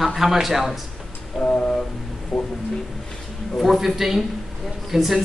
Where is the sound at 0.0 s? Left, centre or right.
Centre.